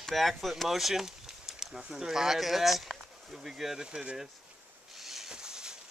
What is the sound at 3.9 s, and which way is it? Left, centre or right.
Speech, centre.